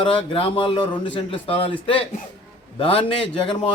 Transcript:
గ్రామాల్లో 2 సెంట్ల స్థలాలు ఇస్తే దాన్ని జగన్మోహన్.